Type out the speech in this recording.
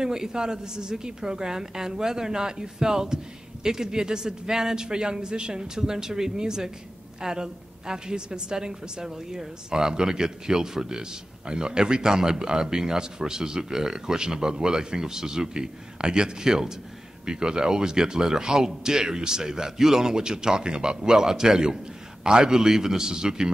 What you thought of the Suzuki program and whether or not you felt it could be a disadvantage for a young musician to learn to read music after he's been studying for several years. All right, I'm going to get killed for this. I know every time I'm being asked for a question about what I think of Suzuki, I get killed because I always get letter, how dare you say that? You don't know what you're talking about. Well, I'll tell you, I believe in the Suzuki